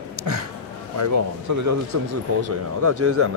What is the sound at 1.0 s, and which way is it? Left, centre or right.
Speech, right.